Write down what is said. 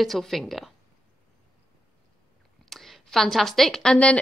Little finger. Fantastic. And then